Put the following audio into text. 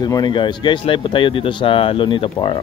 Good morning, guys. Guys, live po tayo dito sa Luneta Park.